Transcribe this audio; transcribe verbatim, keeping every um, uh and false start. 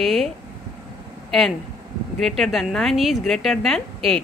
A N, greater than, nine is greater than eight.